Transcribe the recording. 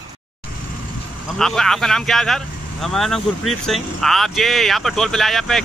आपका नाम क्या है सर? हमारा नाम गुरप्रीत सिंह। आप ये यहाँ पर टोल प्लाजा पे।